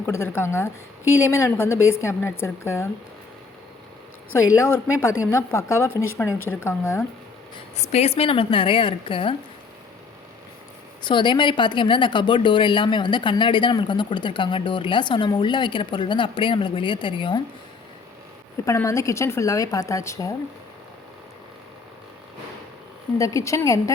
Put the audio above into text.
கொடுத்துருக்காங்க. கீழேயுமே நமக்கு வந்து பேஸ் கேபினட்ஸ் இருக்குது. ஸோ எல்லா ஒர்க்குமே பார்த்திங்கன்னா பக்காவாக ஃபினிஷ் பண்ணி வச்சுருக்காங்க. ஸ்பேஸ்மே நம்மளுக்கு நிறையா இருக்குது. ஸோ அதே மாதிரி பார்த்திங்க அப்படின்னா இந்த கபோர்ட் டோர் எல்லாமே வந்து கண்ணாடி தான் நம்மளுக்கு வந்து கொடுத்துருக்காங்க டோரில். ஸோ நம்ம உள்ளே வைக்கிற பொருள் வந்து அப்படியே நம்மளுக்கு வெளியே தெரியும். இப்போ நம்ம வந்து கிச்சன் ஃபுல்லாகவே பார்த்தாச்சு. இந்த கிச்சன்.